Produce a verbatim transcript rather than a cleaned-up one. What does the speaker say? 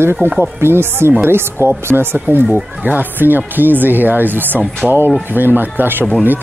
Com um copinho em cima, três copos nessa cumbuca. Garrafinha quinze reais do São Paulo, que vem numa caixa bonita.